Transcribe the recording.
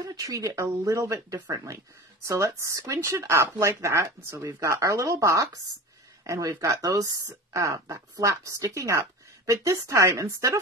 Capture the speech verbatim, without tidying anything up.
Gonna treat it a little bit differently. So let's squinch it up like that. So we've got our little box and we've got those, uh, that flap sticking up. But this time, instead of